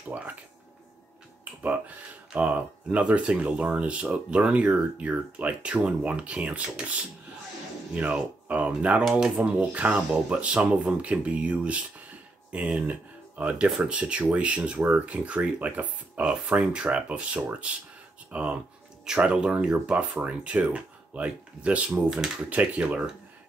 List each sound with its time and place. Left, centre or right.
0.1 s speech: right
1.4 s speech: right